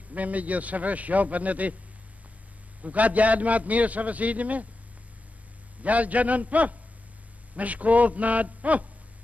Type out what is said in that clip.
Me gjithë se fresh jo për në ti. Ku ka djalë ma të mirë se Vasili me? Djalë gjënën po, me shkollë të naltë po.